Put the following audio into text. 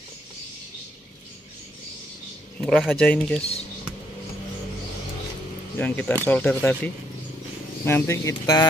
Murah aja ini guys. Yang kita solder tadi. Nanti kita